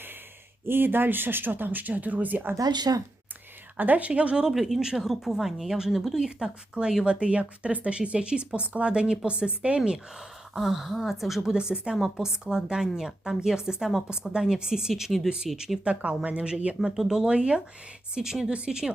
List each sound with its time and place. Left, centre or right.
0.7 s speech: right
3.8 s speech: right
4.5 s a woman's voice: centre
5.9 s speech: centre
6.1 s a woman's voice: centre
10.5 s a woman's voice: centre
11.9 s a woman's voice: centre
15.5 s speech: centre
15.8 s speech: right
16.9 s speech: centre
17.2 s a woman's voice: right